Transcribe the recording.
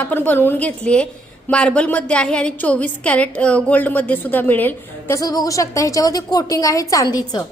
आपण बनवून घेतली आहे, मार्बलमध्ये आहे आणि 24 कॅरेट गोल्डमध्ये सुद्धा मिळेल. तसंच बघू शकता, ह्याच्यावरती कोटिंग आहे चांदीचं.